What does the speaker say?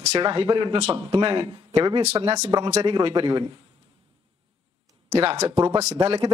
ସେଟା ହେଇପାରିବନି। ତୁମେ କେବେ ବି ସନ୍ନ୍ୟାସୀ ବ୍ରହ୍ମଚାରୀ ହେଇକି ରହିପାରିବନି। ଏଇଟା ପ୍ରଭୁପାଦ ସିଧା ଲେଖିଦେଲେ।